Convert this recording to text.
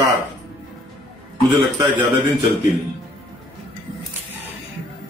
मुझे लगता है ज्यादा दिन चलती नहीं।